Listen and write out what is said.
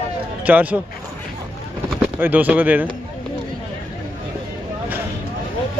400 भाई, 200 का दे दें।